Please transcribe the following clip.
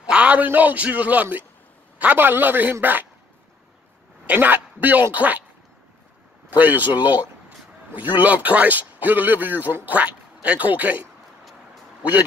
I already know Jesus loved me. How about loving him back and not be on crack? Praise the Lord. When you love Christ, he'll deliver you from crack and cocaine. When you